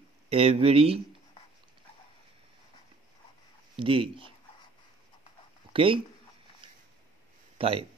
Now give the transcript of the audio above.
Every day. Okay، طيب.